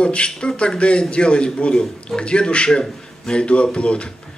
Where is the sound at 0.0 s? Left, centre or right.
Left.